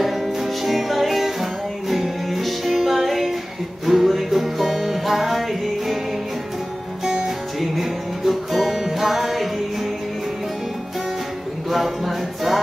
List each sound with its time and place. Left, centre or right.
0.0 s music: centre
7.1 s music: centre
8.3 s music: centre
11.7 s music: centre